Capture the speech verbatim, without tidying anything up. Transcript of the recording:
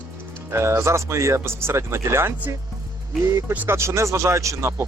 Е, Зараз ми є безпосередньо на ділянці. І хочу сказати, що незважаючи на погоду,